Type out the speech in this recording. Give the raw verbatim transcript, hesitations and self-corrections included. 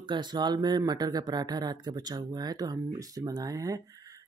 Casserole में मटर का पराठा रात का बचा हुआ है तो हम इससे मंगाए हैं।